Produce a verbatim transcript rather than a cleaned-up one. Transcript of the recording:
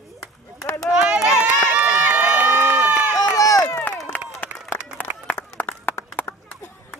Tyler! Tyler!